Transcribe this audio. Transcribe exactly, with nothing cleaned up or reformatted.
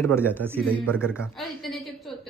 बढ़ जाता है सीधा ही बर्गर का। और इतने चिप्स होते।